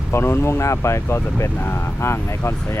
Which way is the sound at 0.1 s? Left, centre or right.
Left.